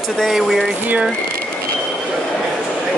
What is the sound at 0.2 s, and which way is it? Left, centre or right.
Speech, centre.